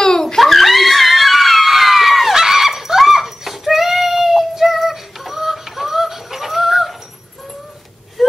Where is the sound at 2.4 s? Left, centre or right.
Centre.